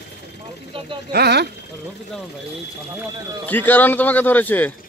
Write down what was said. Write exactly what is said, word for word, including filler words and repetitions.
হ্যাঁ হ্যাঁ, কি কারণে তোমাকে ধরেছে?